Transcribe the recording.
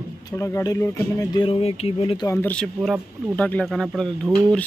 थोड़ा गाड़ी लोड करने में देर हो गई कि बोले तो अंदर से पूरा उठा के लगाना पड़ता है दूर।